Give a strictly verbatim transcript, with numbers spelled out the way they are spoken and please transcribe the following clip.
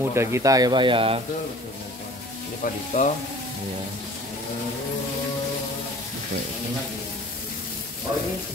Muda kita ya Pak ya. Betul, betul. Ini Pak Dito. Iya. Terus oh ini.